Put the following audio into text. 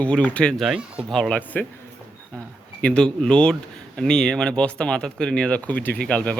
উপরে উঠে যাই, খুব ভালো লাগছে। হ্যাঁ, কিন্তু লোড নিয়ে মানে বস্তা মাথাত করে নিয়ে যাওয়া খুবই ডিফিকাল্ট ব্যাপার।